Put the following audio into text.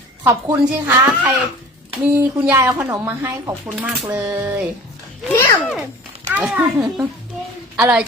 ขอบคุณสิคะ ใครมีคุณยายเอาขนมมาให้ขอบคุณมากเลย อร่อย